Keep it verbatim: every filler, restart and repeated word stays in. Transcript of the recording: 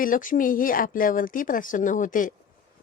लक्ष्मी ही आपल्यावरती प्रसन्न होते.